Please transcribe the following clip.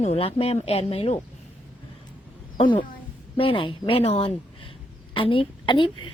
หนูรักแม่แอนไหมลูก โอ้หนู แม่ไหน แม่นอน อันนี้